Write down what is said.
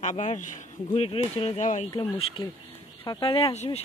আবার ঘুরে টুরে চলে যাওয়া এগুলো মুশকিল। সকালে আসবে।